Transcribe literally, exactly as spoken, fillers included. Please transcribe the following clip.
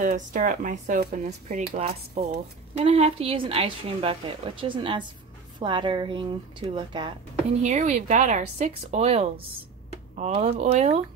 To stir up my soap in this pretty glass bowl. I'm gonna have to use an ice cream bucket, which isn't as flattering to look at. And here we've got our six oils. Olive oil,